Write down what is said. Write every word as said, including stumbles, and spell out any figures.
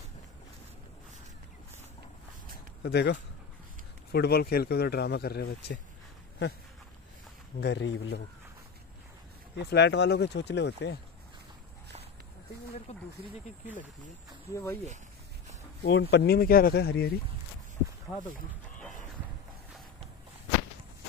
तो देखो फुटबॉल खेल के उधर ड्रामा कर रहे हैं बच्चे, गरीब लोग। ये फ्लैट वालों के चोचले होते हैं। तो ये मेरे को दूसरी जगह क्यों लग रही है? ये वही है। वो उन पन्नी में क्या रखा है हरी हरी? खाद होगी।